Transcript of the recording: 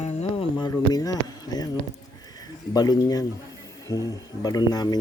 Na, marumi na. Ayan oh. Balon yan. Balon namin.